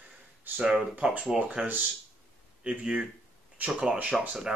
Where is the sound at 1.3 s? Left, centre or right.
Centre.